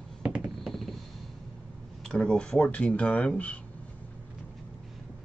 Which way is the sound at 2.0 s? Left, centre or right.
Centre.